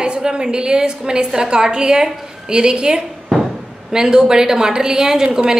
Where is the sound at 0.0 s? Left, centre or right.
Centre.